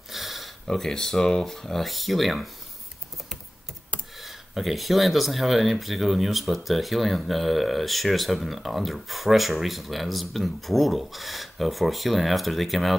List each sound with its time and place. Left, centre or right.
0.1 s a sound: centre
0.7 s speech: centre
4.2 s speech: centre